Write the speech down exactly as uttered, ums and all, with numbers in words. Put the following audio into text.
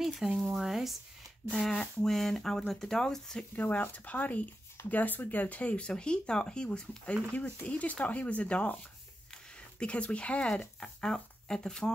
Thing was that when I would let the dogs go out to potty, Gus would go too. So he thought he was, he was, he just thought he was a dog, because we had out at the farm.